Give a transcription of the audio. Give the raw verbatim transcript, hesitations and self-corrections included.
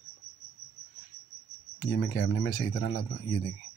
ये मैं कैमरे में सही तरह लाता हूँ, ये देखें।